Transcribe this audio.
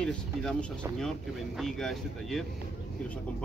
Pidamos al Señor que bendiga este taller y los acompañe.